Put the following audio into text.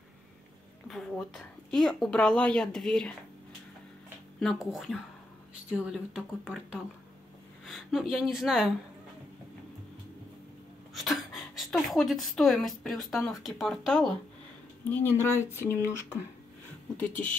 Вот. И убрала я дверь на кухню. Сделали вот такой портал. Ну, я не знаю, что входит в стоимость при установке портала. Мне не нравится немножко вот эти.